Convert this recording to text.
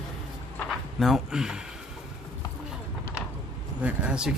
Now, there, as you